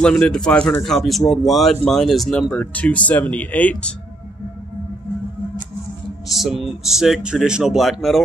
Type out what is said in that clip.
Limited to 500 copies worldwide. Mine is number 278. Some sick traditional black metal.